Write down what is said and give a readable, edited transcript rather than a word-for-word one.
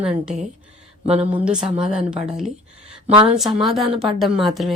అంటే మనం ముందు సమాధాన పడాలి. మనం సమాధాన పడడం మాత్రమే.